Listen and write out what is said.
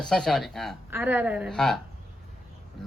सशाने हा. अरे अरे अरे. हा.